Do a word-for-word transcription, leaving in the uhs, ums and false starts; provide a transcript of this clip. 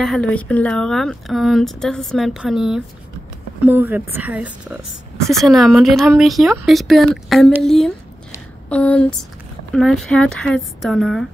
Ja, hallo, ich bin Laura und das ist mein Pony. Moritz heißt es. Das ist der Name und wen haben wir hier? Ich bin Emily und mein Pferd heißt Donna.